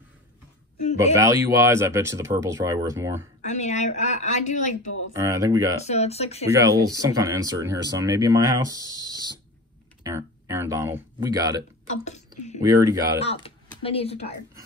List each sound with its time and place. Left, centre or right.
1.1 s speech: centre
3.4 s a woman's voice: left
5.1 s speech: centre
5.9 s speech: left
6.5 s speech: centre
11.9 s speech: left
12.6 s speech: centre
13.2 s speech: left